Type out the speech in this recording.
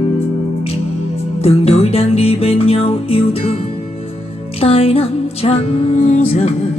Từng đôi đang đi bên nhau yêu thương, tay nắm trắng rời.